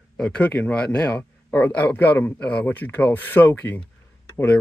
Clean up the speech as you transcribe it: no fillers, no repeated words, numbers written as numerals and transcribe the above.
cooking right now, or I've got them what you'd call soaking, whatever.